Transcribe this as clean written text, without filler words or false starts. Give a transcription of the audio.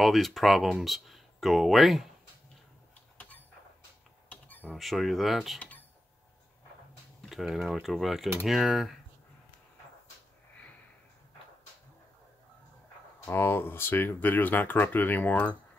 All these problems go away. I'll show you that. Okay, now we go back in here. See, video is not corrupted anymore.